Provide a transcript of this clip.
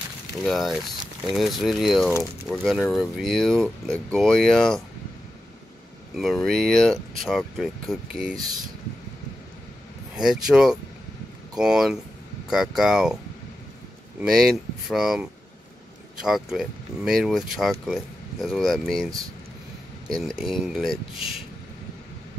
Guys, in this video, we're gonna review the Goya Maria chocolate cookies hecho con cacao, made from chocolate, made with chocolate. That's what that means in English.